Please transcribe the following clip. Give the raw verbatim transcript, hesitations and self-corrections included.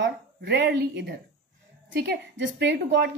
और रेयरली इधर, ठीक है। Just pray to God.